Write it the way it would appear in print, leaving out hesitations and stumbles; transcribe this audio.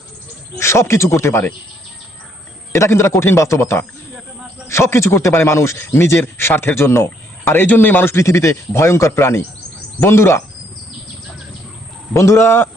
সব কিছু করতে পারে। এটা কিন্তু একটা কঠিন বাস্তবতা। সব কিছু করতে পারে মানুষ নিজের স্বার্থের জন্য, আর এই জন্যই মানুষ পৃথিবীতে ভয়ঙ্কর প্রাণী। বন্ধুরা।